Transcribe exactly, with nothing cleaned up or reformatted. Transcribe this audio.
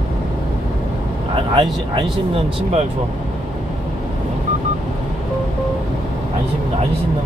안, 안, 신- 안 신는 신발 줘. 안 신, 안 신는.